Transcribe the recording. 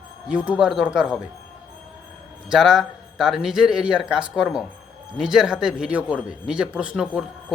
YouTuber দরকার হবে, যারা তার নিজের এরিয়ার কাজকর্ম নিজের হাতে ভিডিও করবে, নিজে প্রশ্ন।